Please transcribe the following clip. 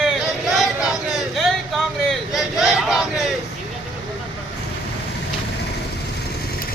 Jai Congress, Jai Congress, Jai Congress.